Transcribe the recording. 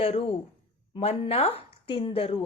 ಮನ್ನಾ ತಿಂದರು.